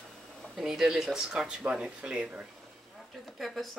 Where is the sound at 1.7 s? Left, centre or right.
Centre.